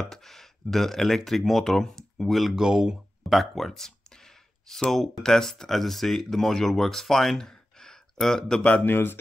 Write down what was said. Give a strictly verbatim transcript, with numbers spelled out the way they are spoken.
The electric motor will go backwards. So the test, as I say, the module works fine. Uh, the bad news